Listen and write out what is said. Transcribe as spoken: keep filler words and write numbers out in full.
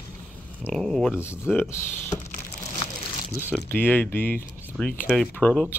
Oh, what is this? Is this a D A D three K prototype?